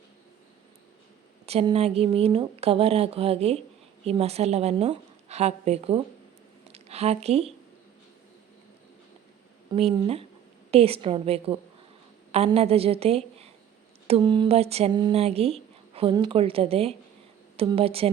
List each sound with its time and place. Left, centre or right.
1.5 s speech: right
9.7 s a woman's voice: right